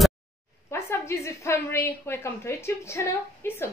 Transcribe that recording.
What's up, Jeezy family? Welcome to our YouTube channel. It's